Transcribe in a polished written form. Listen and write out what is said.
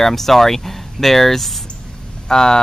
I'm sorry. There's